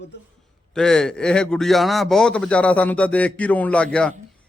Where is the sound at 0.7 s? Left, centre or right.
Centre.